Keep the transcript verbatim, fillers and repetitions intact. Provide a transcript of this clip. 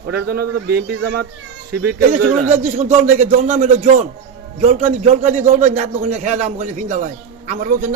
ওটার জন্য তো বিএনপি জামাত শিবির এই যে কোনো দল দেখে দল নাম হলো জল জলকানি জলকানি দল না আপনার খেয়াল আমাকে ফিন্দালায় আমার বলছে।